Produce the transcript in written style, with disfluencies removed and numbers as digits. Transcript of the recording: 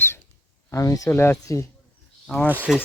আমি চলে যাচ্ছি আমার সেই।